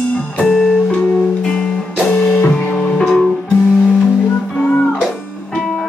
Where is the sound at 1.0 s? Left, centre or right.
Left.